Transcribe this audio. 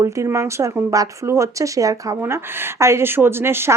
পোলট্রির মাংস এখন বার্ড ফ্লু হচ্ছে, সে আর খাবো না। আর এই যে সজনের শাক।